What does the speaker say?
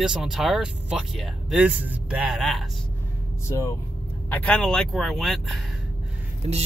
This on tires? Fuck yeah. This is badass. So I kind of like where I went. And as